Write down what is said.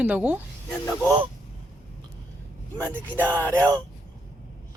된다고? 된다고? 이만 기다려.